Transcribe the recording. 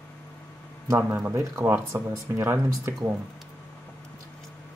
Данная модель кварцевая с минеральным стеклом.